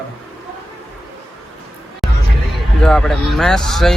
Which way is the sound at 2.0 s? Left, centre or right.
Centre.